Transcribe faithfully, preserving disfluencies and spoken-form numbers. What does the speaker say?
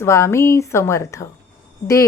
Swami Samarth. Dev.